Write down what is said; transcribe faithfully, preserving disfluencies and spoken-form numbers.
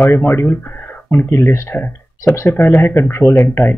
Module, उनकी list है। सबसे पहला है control and time.